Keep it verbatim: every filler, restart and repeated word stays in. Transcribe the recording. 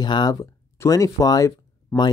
Have twenty-five minus.